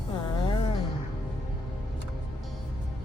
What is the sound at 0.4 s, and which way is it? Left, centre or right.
Music, centre.